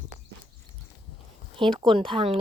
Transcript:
เห็ดก้นทาง